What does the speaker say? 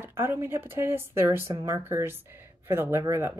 Autoimmune hepatitis. There were some markers for the liver that